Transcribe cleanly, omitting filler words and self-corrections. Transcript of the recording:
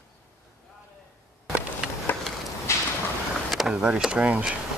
That is very strange.